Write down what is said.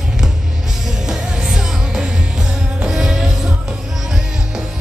There's something that is automatic.